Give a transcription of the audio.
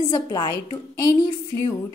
Is applied to any fluid.